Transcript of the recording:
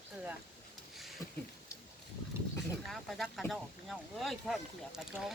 เกลือ น้ำกระดักกระดอกพี่น้องเอ้ยข้อนเสียกระจอง